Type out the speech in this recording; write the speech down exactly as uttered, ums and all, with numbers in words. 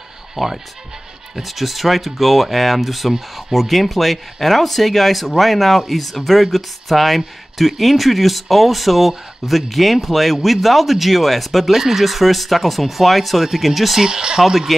All right, let's just try to go and do some more gameplay. And I would say, guys, right now is a very good time to introduce also the gameplay without the G O S. But let me just first tackle some fights so that we can just see how the game